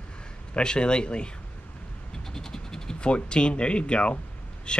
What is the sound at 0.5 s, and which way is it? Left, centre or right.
Speech, left.